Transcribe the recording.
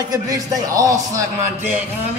Like a bitch, they all suck my dick, homie.